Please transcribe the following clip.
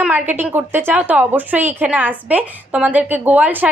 Marketing করতে চাও তো অবশ্যই এখানে আসবে। তোমাদেরকে গোয়াল।